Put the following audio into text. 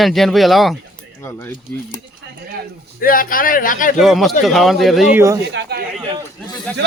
જૈન ભાઈ, હલાવો. જો, મસ્ત ખાવાનું તૈયાર થઈ ગયું.